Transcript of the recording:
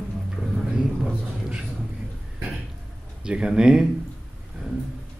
প্রণয়ী ভক্ত সঙ্গে। যেখানে।